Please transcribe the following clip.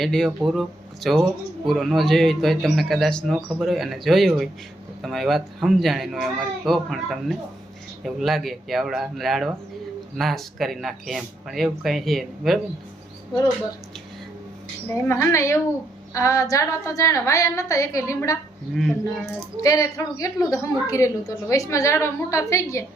Video પૂરો જોવો, પૂરો ન જોયો હોય તોય તમને કદાચ ન ખબર હોય, અને જોયો હોય તો તમારી વાત સમજાણી ન હોય અમારી, તો પણ તમને એવું લાગે કે આવડા લાડવા નાશ કરી નાખે એમ, પણ એવું કંઈ છે નહીં, બરાબર ને? બરોબર. ને એમાં હે ને એવું આ ઝાડવા તો જાણે વાયા નતા એકેય લીમડા, પણ ત્યારે થોડુંક એટલું જ હમું કરેલું હતું, એટલે વયસમાં ઝાડવા મોટા થઈ ગયા.